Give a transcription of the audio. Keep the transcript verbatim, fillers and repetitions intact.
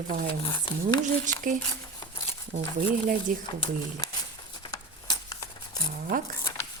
Малюємо смужечки у вигляді хвилі. Так.